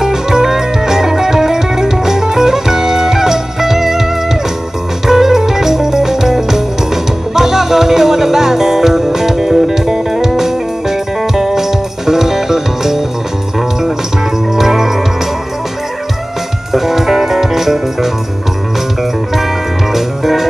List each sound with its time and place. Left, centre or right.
0.0 s music: centre
16.7 s music: centre
19.9 s music: centre